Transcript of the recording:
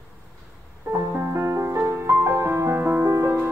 (no speech)